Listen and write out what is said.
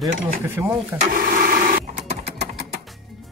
Это у нас кофемолка.